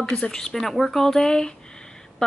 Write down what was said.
Because I've just been at work all day.